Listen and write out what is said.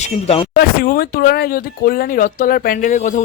কিন্তু দারুণ। এবার শ্রীভূমির তুলনায় যদি কল্যাণী রথতলার প্যান্ডেলের কথা।